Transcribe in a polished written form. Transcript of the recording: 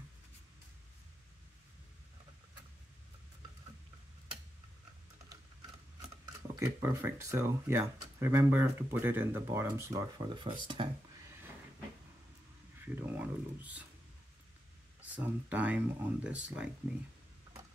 Okay, perfect. So yeah, remember to put it in the bottom slot for the first time if you don't want to lose some time on this like me.